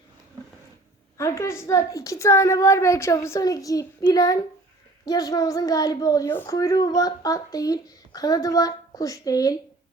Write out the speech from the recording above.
Arkadaşlar, iki tane var. Belki bu sonraki bilen yarışmamızın galibi oluyor. Kuyruğu var, at değil. Kanadı var, kuş değil.